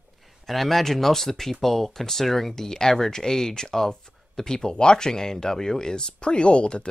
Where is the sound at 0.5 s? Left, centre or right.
Centre.